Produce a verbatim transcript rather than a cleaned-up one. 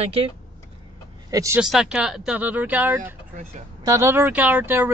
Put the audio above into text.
Thank you. It's just that guy, that other guard. Yeah, Patricia. That other guard there.